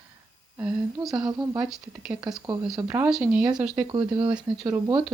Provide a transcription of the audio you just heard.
Ну, загалом, бачите, таке казкове зображення. Я завжди, коли дивилась на цю роботу,